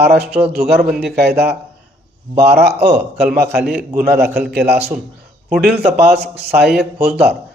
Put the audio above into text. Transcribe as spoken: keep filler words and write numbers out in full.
महाराष्ट्र जुगारबंदी कायदा बारा अ कलमाखाली गुन्हा दाखल केला असून पुढील तपास सहाय्यक फौजदार.